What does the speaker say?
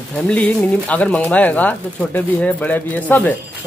Family minimum अगर मंगवाएगा तो छोटे भी है, बड़े भी है, सब है।